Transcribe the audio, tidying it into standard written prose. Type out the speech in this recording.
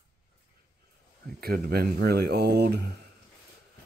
It could have been really old.